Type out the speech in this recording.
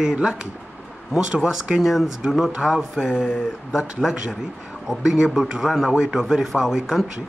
Lucky. Most of us Kenyans do not have that luxury of being able to run away to a very far away country.